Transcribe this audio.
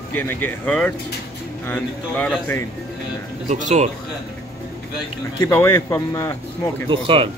Gonna get hurt and a lot of pain. دكتور. And keep away from smoking. الدخان.